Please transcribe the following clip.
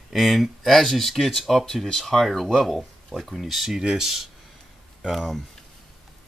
And as this gets up to this higher level, like when you see this